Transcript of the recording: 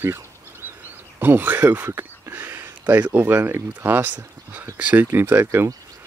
Spiegel. Ongelooflijk. Tijd opruimen, ik moet haasten. Anders ga ik zeker niet op tijd komen.